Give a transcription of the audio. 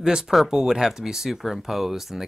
This purple would have to be superimposed in the